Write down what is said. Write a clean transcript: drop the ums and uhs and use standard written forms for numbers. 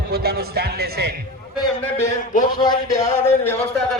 પોતાનું સ્થાન લેશે. એમને બોક્સ વાઇઝ બેહાડવાની વ્યવસ્થા.